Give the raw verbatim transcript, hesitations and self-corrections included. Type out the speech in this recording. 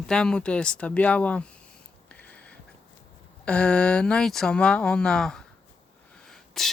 Temu to jest ta biała. E, no i co, ma ona